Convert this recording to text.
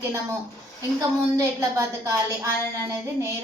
ఇంకా ముందు ఎట్లా బతకాలి అని అనేది.